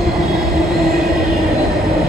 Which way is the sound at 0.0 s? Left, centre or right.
Centre.